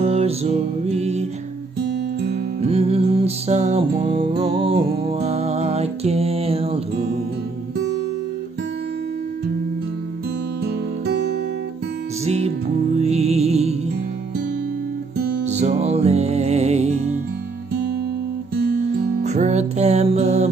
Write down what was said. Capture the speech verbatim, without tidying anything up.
Zori Nsamoro akelu Zibui Zole Krtem.